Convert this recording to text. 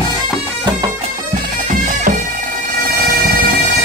(no speech)